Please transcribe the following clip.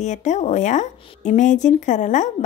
විදියට ඔයා ඉමේජින් කරලා.